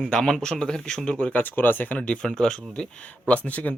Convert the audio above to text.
দামান পোষণটা দেখেন কি সুন্দর করে কাজ করা আছে এখানে ডিফারেন্ট কালার সুতো দিয়ে, প্লাস নিচে কিন্তু।